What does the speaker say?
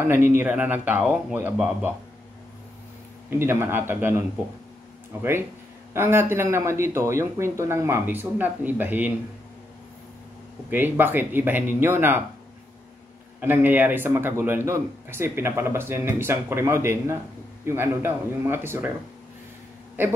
Naninira na ng tao, ngoy aba-aba. Hindi naman ata ganun po. Okay? Ang atin lang naman dito, yung kwento ng Mavix, huwag natin ibahin. Okay? Bakit ibahin ninyo na anong nangyayari sa magkaguluhan doon? Kasi pinapalabas din ng isang kurimaw din na yung ano daw, yung mga tesorero. Eh,